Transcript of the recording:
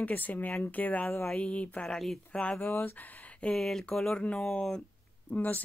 Que se me han quedado ahí paralizados, el color no se